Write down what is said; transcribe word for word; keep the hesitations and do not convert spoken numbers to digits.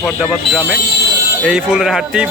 ফরদাবাদ গ্রামে। এই ফুলের হাটটি।